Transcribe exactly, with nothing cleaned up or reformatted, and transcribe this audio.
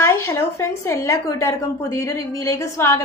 Hi hello friends, എല്ലാ കൂട്ടുകാർക്കും പുതിയൊരു റിവ്യൂയിലേക്ക് സ്വാഗതം.